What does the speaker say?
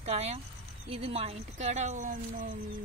కాయ ఇది మా ఇంటికాడ.